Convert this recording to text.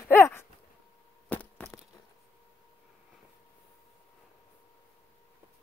Yeah.